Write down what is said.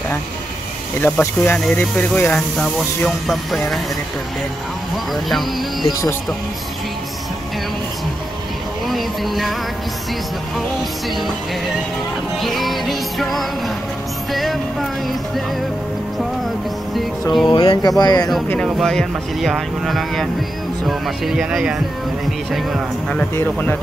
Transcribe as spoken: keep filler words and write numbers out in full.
Yan. Ilabas ko yan, i-repair ko yan. Tapos yung bumper, i-repair din. Yun lang, Lexus to. So yan kabayan, okay na kabayan, masilyahan ko na lang yan. So masilya na yan, nalinisan ko na, nalatiro ko na.